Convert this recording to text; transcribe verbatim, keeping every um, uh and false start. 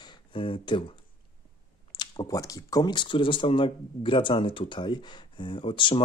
Tył okładki. Komiks, który został nagradzany tutaj, otrzymał